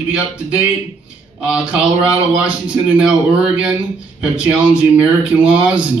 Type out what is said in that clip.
To be up to date. Colorado, Washington, and now Oregon have challenged the American laws.